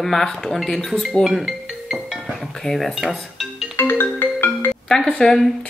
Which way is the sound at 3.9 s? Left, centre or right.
Left.